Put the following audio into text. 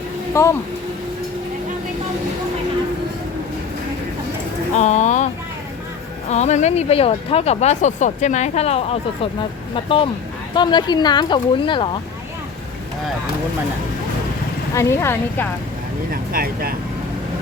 ต้ม อ๋อ อ๋อ มันไม่มีประโยชน์เท่ากับว่าสดๆใช่ไหม ถ้าเราเอาสดๆมาต้ม ต้มแล้วกินน้ำกับวุ้นน่ะเหรอ ใช่เป็นวุ้นมันอ่ะ อันนี้ค่ะอันนี้กาก อันนี้หนังไก่จ้ะ